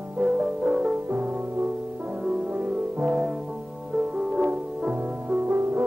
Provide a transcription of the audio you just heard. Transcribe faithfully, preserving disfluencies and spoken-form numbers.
(no speech)